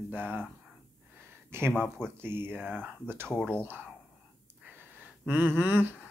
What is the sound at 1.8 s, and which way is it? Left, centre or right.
Speech, centre.